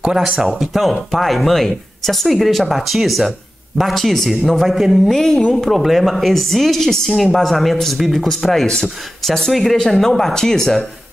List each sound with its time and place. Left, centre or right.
0.4 s speech: centre
8.6 s speech: centre
9.2 s speech: centre